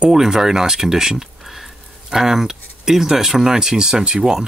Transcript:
All in very nice condition. And even though it's from 1971,